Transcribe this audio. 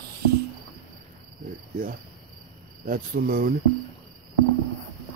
Yeah, that's the moon.